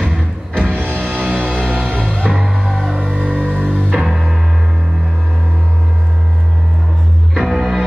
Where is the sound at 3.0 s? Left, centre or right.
Left.